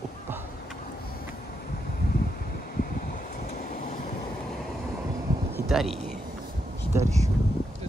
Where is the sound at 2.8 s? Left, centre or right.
Left.